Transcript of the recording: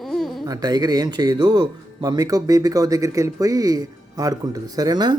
ఆ టైగర్ ఏం చేయదు, mummy cow baby cow దగ్గరికి వెళ్ళిపోయి ఆడుకుంటుంది, సరేనా?